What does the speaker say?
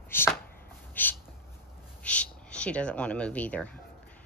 Shh, shh, shh. She doesn't want to move either.